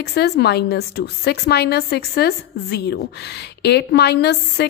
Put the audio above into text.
Is minus 2. 6 minus 6 is 0. 8 minus 6.